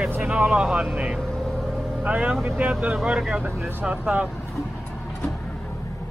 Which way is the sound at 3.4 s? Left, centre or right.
Centre.